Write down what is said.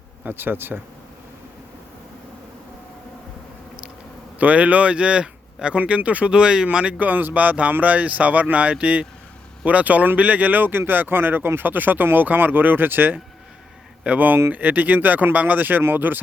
আচ্ছা আচ্ছা। তো এই হলো এই যে এখন কিন্তু শুধু এই মানিকগঞ্জ বা ধামরাই সাভার না, এটি পুরা চলন বিলে গেলেও কিন্তু এখন এরকম শত শত মৌখামার গড়ে উঠেছে এবং এটি কিন্তু এখন বাংলাদেশের মধুর।